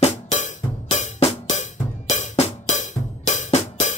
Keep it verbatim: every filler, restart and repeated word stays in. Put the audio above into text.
(no speech)